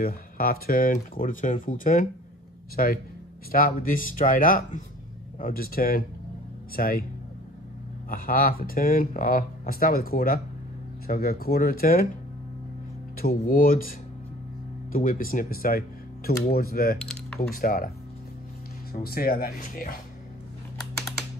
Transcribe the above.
Half turn, quarter turn, full turn. So start with this straight up. I'll just turn, say, a half a turn. I'll start with a quarter. So I'll go quarter a turn towards the whippersnipper, so towards the pull starter. So we'll see how that is now.